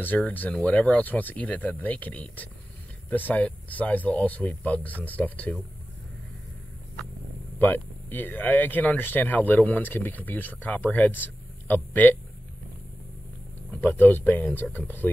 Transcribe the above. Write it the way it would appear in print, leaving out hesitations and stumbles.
Lizards and whatever else wants to eat it that they can eat. This size, they'll also eat bugs and stuff too. But I can understand how little ones can be confused for copperheads a bit. But those bands are